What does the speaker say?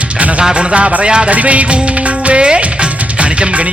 കണസാ കുണസാ പറയാതടിമൈ കൂവേ. കണിച്ചം ഗണി.